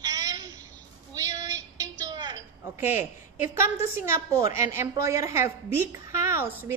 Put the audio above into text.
I'm willing to learn. Okay. If come to Singapore and employer have big house with